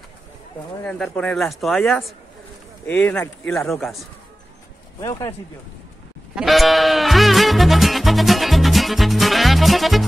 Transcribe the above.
Vamos a intentar poner las toallas en las rocas. Voy a buscar el sitio.